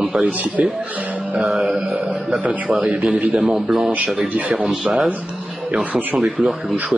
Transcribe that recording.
Ne pas les citer. La peinture arrive bien évidemment blanche avec différentes bases, et en fonction des couleurs que vous choisissez,